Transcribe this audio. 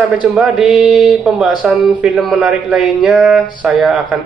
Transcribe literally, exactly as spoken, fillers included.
Sampai jumpa di pembahasan film menarik lainnya. Saya akan